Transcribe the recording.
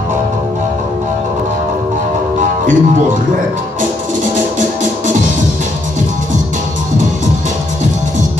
In bord red.